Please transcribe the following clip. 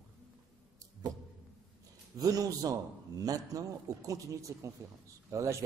Bon. Venons-en maintenant au contenu de ces conférences. Alors là, je vais